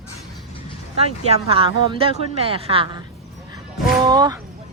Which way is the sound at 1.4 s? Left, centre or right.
Centre.